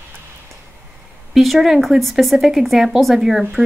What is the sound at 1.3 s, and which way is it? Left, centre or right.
A woman's voice, centre.